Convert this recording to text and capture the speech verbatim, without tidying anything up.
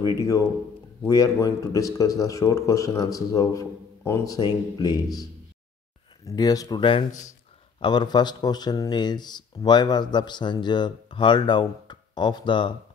Video, we are going to discuss the short question answers of On Saying Please. Dear students, our first question is, why was the passenger hauled out of the